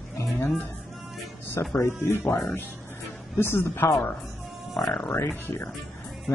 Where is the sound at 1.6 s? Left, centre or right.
Left.